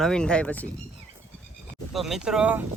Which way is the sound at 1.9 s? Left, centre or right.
Centre.